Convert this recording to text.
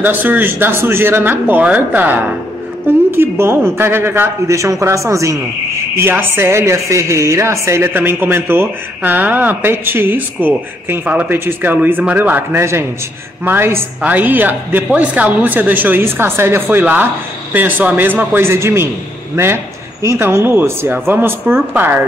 Da sujeira na porta. Que bom, kkkk, e deixou um coraçãozinho. E a Célia Ferreira, a Célia também comentou, ah, petisco. Quem fala petisco é a Luísa Marilac, né, gente? Mas aí, depois que a Lúcia deixou isso, que a Célia foi lá, pensou a mesma coisa de mim, né? Então, Lúcia, vamos por partes.